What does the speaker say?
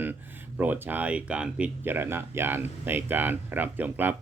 โปรดใช้การพิจารณญาณในการรับชมครับ